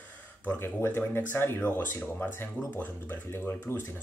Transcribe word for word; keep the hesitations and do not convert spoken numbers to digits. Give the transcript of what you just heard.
Porque Google te va a indexar y luego si lo compartes en grupos o en tu perfil de Google Plus tienes